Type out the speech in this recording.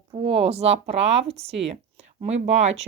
По заправці ми бачимо.